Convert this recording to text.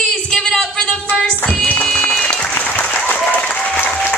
Please give it up for the first team.